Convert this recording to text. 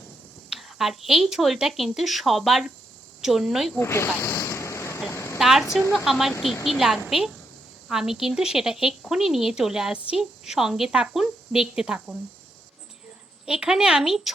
আর এই ঝোলটা কিন্তু সবার জন্যই উপকারী। আর তার জন্য আমার কী কী লাগবে আমি কিন্তু সেটা এক্ষুনি নিয়ে চলে আসছি, সঙ্গে থাকুন, দেখতে থাকুন। এখানে আমি